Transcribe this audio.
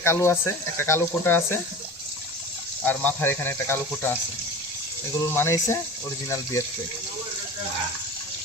কালো আছে, একটা কালো কোটা আছে, আর মাথার এখানে একটা কালো কোটা আছে। এগুলোর মানে হচ্ছে অরিজিনাল বিএফ।